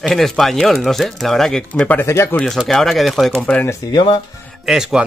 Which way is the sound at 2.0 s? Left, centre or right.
Left.